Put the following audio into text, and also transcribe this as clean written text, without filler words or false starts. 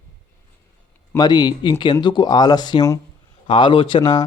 మరి ఇంకెందుకు ఆలస్యం? ఆలోచన.